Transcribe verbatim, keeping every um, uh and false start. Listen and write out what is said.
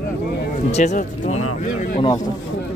Necha? O'n olti.